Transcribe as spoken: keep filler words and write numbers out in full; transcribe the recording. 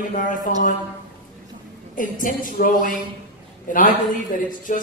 A marathon, intense rowing, and I believe that it's just